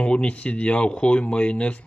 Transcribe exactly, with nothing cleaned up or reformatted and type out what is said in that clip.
Hunisiz yağ koymayınız.